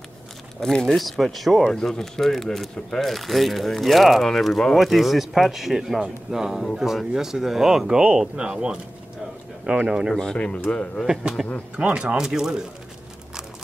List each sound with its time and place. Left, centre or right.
0.6 s speech: centre
0.9 s speech: centre
1.7 s speech: centre
5.9 s speech: centre
10.1 s speech: centre
11.7 s speech: right
12.2 s speech: centre